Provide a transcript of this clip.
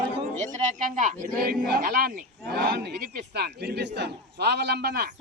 వ్యతిరేకంగా గళాన్ని వినిపిస్తాను. స్వావలంబన.